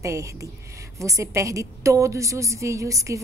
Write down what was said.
Perde. Você perde todos os vídeos que